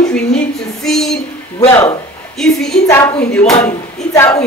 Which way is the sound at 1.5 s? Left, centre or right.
Centre.